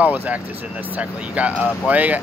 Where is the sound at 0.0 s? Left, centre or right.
Centre.